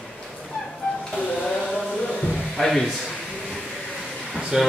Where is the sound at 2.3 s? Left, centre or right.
Centre.